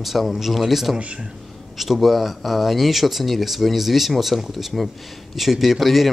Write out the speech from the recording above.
Самым журналистам, чтобы они еще оценили свою независимую оценку. То есть мы еще и перепроверим.